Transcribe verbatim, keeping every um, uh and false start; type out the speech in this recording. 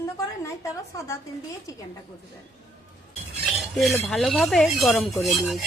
করে নাই তারা সাদা তেল দিয়ে চিকেনটা কষবেন। তেল ভালোভাবে গরম করে নিয়েছি।